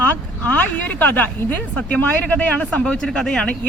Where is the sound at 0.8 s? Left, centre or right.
Left.